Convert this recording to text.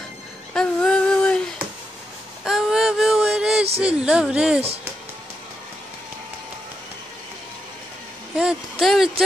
I love it with this. I love this. Yeah, damn it.